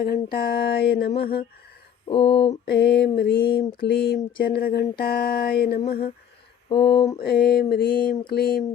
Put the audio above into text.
घंटाय नमः. ॐ ऐं ह्रीं क्लीं चंद्रघंटाय नमः. ॐ ऐं ह्रीं क्लीं.